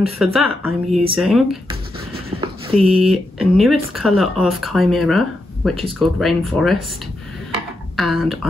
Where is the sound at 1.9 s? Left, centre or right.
Centre.